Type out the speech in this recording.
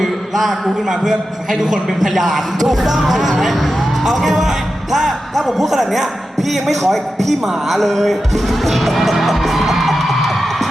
ลากกูขึ้นมาเพื่อให้ทุกคนเป็นพยาน ถูกต้องฮะเอาแค่ว่าถ้าผมพูดขนาดเนี้ยพี่ยังไม่ขออีกพี่หมาเลย